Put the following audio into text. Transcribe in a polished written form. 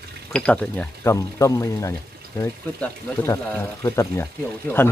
Khuyết tật đấy nhỉ, cầm câm hay như nào nhỉ? Đấy, khuyết tật, nói chung là khuyết tật nhỉ. Thiểu.